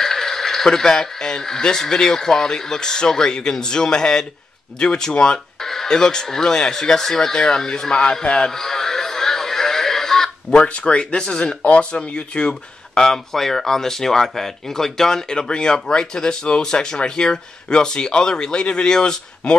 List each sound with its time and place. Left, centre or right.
0.0 s speech: centre
5.6 s speech: centre
8.5 s a sound: centre
10.5 s speech: left
11.6 s speech: left
12.1 s speech: left